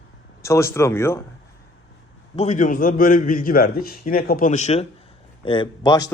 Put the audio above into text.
Çalıştıramıyor. Bu videomuzda da böyle bir bilgi verdik. Yine kapanışı başta.